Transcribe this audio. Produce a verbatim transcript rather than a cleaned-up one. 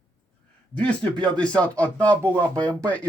двісті п'ятдесят одна була Б М П. І.